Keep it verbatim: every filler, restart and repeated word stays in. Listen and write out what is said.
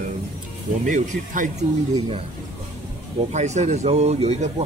我没有去太注意听啊。我拍摄的时候有一个不。